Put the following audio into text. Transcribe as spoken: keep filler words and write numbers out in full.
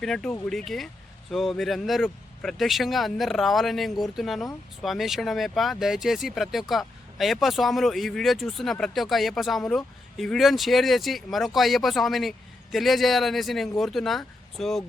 చెప్పినట్టు గుడికి. సో మీరందరూ ప్రత్యక్షంగా అందరు రావాలని నేను కోరుతున్నాను. స్వామి శరణమయ్యప్ప. దయచేసి ప్రతి ఒక్క అయ్యప్ప స్వాములు, ఈ వీడియో చూస్తున్న ప్రతి ఒక్క అయ్యప్ప స్వాములు ఈ వీడియోని షేర్ చేసి మరొక అయ్యప్ప స్వామిని తెలియజేయాలనేసి నేను కోరుతున్నా. సో.